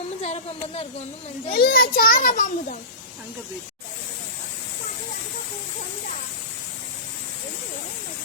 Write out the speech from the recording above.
சார பாம்பு தான் இருக்கும். ஒன்றும் மஞ்சள். எல்லாம் சார பாம்பு தான். அங்க போயிட்டு.